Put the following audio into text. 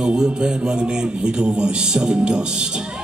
We're a band by the name We Go By Sevendust.